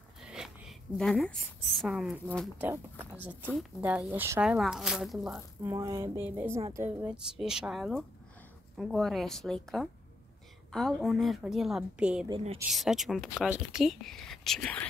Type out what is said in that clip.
Danas sam vam teo pokazati da je Šajla rodila moje bebe, znate već svi Šajlu, gore je slika, ali ona je rodila bebe, znači sad ću vam pokazati, znači morate.